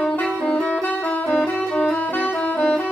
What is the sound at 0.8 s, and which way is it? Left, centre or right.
Saxophone, left.